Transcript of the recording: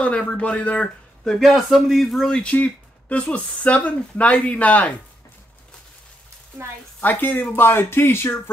Everybody there. They've got some of these really cheap. This was $7.99. Nice. I can't even buy a t-shirt for